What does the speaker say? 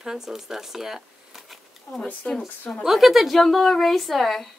Pencils this yet. Oh, my skin looks so much better. Look at the jumbo eraser.